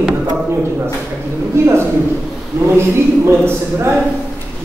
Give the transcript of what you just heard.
Натолкнете нас на какие-то другие развилки, но мы их видим, мы это собираем.